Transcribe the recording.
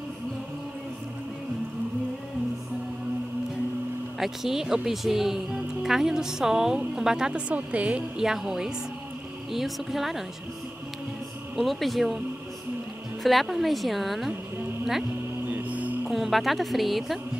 Aqui eu pedi carne do sol com batata sauté e arroz e o suco de laranja. O Lu pediu filé parmegiana, né? Isso. Com batata frita.